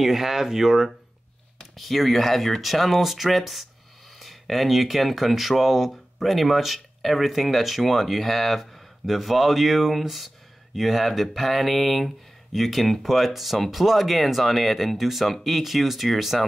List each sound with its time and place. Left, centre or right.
0.0 s speech: centre